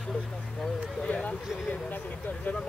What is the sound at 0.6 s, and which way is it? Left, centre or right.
Speech, centre.